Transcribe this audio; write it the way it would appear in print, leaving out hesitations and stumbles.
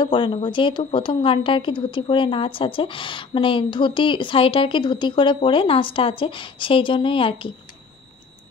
পরে নেবো। যেহেতু প্রথম গানটা আর কি ধুতি পরে নাচ আছে, মানে ধুতি শাড়িটা আর কি ধুতি করে পরে নাচটা আছে, সেই জন্যই আর কি।